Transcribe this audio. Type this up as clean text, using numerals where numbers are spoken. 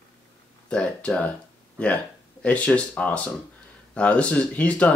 That, yeah, it's just awesome. He's done.